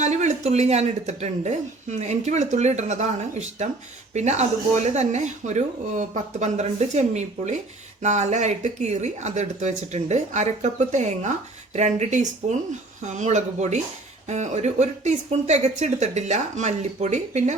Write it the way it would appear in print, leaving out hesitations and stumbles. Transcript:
4 വെളുത്തുള്ളി ഞാൻ എടുത്തിട്ടുണ്ട്. എനിക്ക് വെളുത്തുള്ളി ഇടുന്നതാണ് ഇഷ്ടം. പിന്നെ അതുപോലെ തന്നെ ഒരു 10-12 ചെമ്മീപ്പുളി നാലായിട്ട് കീറി അതെടുത്ത് വെച്ചിട്ടുണ്ട്. അരക്കപ്പ് തേങ്ങ, 2 ടീസ്പൂൺ മുളക് പൊടി, ഒരു ടീസ്പൂൺ തികച്ചെടുത്തിട്ടില്ല മല്ലിപ്പൊടി, പിന്നെ